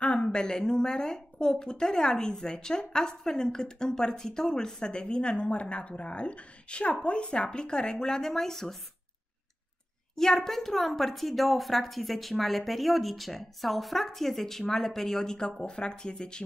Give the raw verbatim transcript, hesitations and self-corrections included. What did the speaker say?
Ambele numere cu o putere a lui zece, astfel încât împărțitorul să devină număr natural și apoi se aplică regula de mai sus. Iar pentru a împărți două fracții zecimale periodice sau o fracție zecimală periodică cu o fracție zecimală